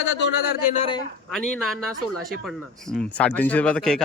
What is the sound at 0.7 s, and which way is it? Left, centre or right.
Speech, centre.